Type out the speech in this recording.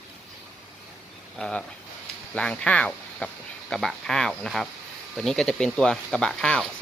รางข้าวกับกระบะข้าวนะครับ ตัวนี้ก็จะเป็นตัวกระบะข้าว